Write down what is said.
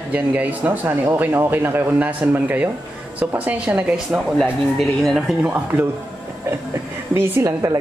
Dyan guys, no? Sana okay na okay lang kayo kung nasan man kayo. So pasensya na guys, no? Kung laging delay na naman yung upload. Busy lang talaga.